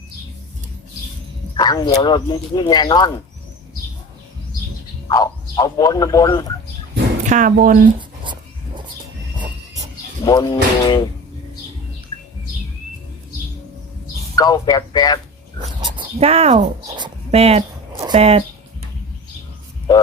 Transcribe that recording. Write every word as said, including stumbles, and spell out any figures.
หางเดียวรถมันที่แน่นอน เอาเอาบนบน ค่ะบน บนมีเก้าแปดแปด เก้าแปดแปด